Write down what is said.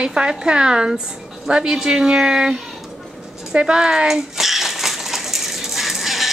5 pounds. Love you, Junior. Say bye.